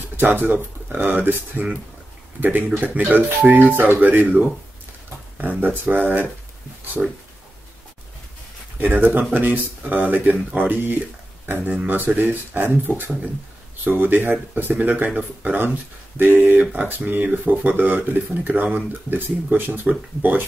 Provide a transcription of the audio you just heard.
Chances of this thing getting into technical fields are very low, and that's why. Sorry. In other companies, like in Audi and in Mercedes and in Volkswagen, so they had a similar kind of rounds. They asked me before for the telephonic round the same questions what Bosch.